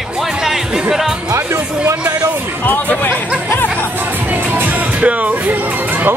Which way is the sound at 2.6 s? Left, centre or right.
Left.